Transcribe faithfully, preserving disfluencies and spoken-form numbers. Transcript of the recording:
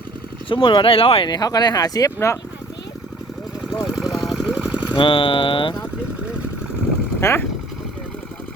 สมมุติว่าได้ร้อยนี่เขาก็ได้หาซิปเนาะ ร้อยกว่า เออ สามสิบ ฮะ